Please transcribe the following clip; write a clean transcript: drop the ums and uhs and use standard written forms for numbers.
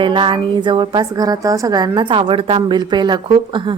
आणि जवळपास घरात सगळ्यांनाच आवडतं आंबील प्यायला खूप.